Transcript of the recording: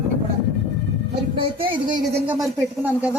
కూడా. మరి ఇప్పుడైతే ఇదిగో ఈ విధంగా మరి పెట్టుకున్నాను కదా.